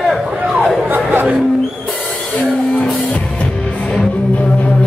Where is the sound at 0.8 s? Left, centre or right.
Right.